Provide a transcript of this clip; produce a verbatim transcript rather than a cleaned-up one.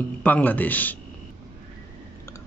Bangladesh.